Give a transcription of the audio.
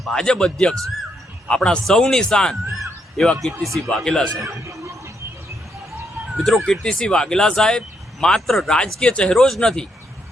ભાજપ અધ્યક્ષ, આપણા સૌની શાન એવા કીર્તિસિંહ વાઘેલા સાહેબ. મિત્રો, કીર્તિસિંહ વાઘેલા સાહેબ માત્ર રાજકીય ચહેરો જ નથી.